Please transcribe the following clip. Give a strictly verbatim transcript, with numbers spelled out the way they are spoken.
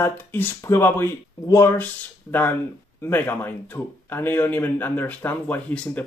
That is probably worse than Megamind two. And I don't even understand why he's in the